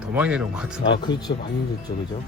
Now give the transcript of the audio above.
더 많이 내려온 것 같은데. 아, 그렇죠. 많이 됐죠, 그죠?